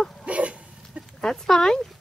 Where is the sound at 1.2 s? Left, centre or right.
Centre.